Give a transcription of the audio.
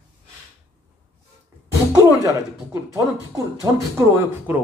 부끄러운 줄 알았지. 저는 부끄러워요. 부끄러워.